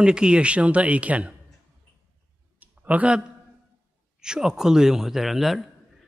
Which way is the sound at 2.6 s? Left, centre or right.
Centre.